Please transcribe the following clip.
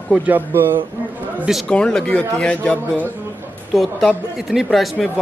को जब डिस्काउंट लगी होती है जब, तो तब इतनी प्राइस में।